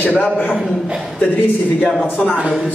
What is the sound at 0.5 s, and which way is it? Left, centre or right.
Speech, centre.